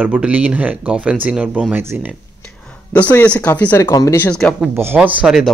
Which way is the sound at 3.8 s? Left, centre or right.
Left.